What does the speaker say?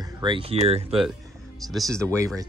Right here, but so this is the wave right